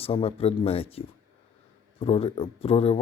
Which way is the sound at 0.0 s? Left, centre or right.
Left.